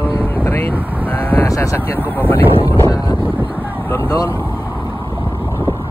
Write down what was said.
Train na sasakyan ko pabalik doon sa London.